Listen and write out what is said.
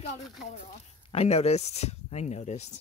Got her collar off. I noticed. I noticed.